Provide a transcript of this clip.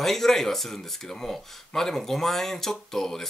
倍ぐらいはするんですけども、まあでも5万円ちょっとです。